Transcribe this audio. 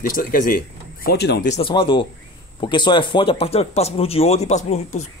Quer dizer, fonte não, desse transformador. Porque só é fonte a partir que passa por diodo e passa por